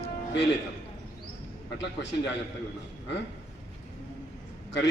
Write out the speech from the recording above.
Fail అవుతారు. అట్లా question జాగ్రత్తగా వినాలి. కర్రీ.